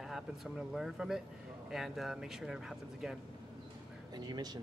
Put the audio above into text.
Happened, so I'm going to learn from it and make sure it never happens again. And you mentioned